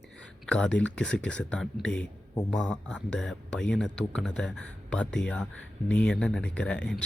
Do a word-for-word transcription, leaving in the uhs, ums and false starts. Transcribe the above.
காதில் கிசுகிசுத்தான். டேய் உமா, அந்த பையனை தூக்குனதை பாத்தியா? நீ என்ன நினைக்கிற? என்று.